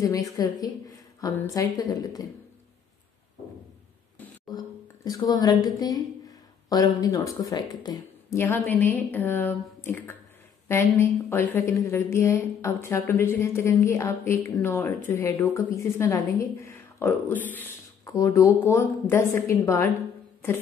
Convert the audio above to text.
Mix करके हम side पे कर लेते हैं। इसको हम रख देते हैं और हम अपनी नोट्स को फ्राई करते हैं। यहाँ मैंने एक पैन में ऑयल फ्राई करने के लिए रख दिया है। अब आप टेम्परेचर कैसे करेंगे, आप एक नॉट जो है डो का पीस इसमें डालेंगे और उसको डो को 10 सेकंड बाद।